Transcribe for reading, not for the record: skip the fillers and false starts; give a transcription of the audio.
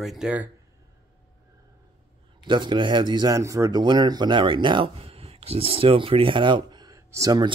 Right there. Definitely gonna have these on for the winter, but not right now because it's still pretty hot out. Summertime.